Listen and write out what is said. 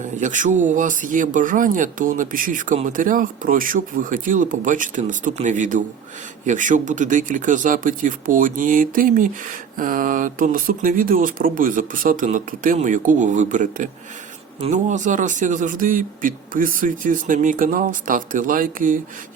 Якщо у вас є бажання, то напишіть в коментарях, про що б ви хотіли побачити наступне відео. Якщо буде декілька запитів по однієї темі, то наступне відео спробую записати на ту тему, яку ви виберете. Ну а зараз, як завжди, підписуйтесь на мій канал, ставте лайки.